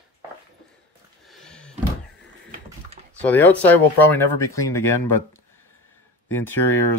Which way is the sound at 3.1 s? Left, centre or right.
Centre.